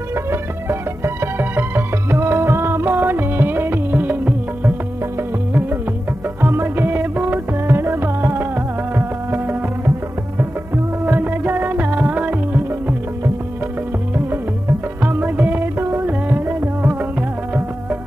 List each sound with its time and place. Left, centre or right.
0.1 s music: right
6.4 s music: right
11.1 s music: right
15.0 s music: right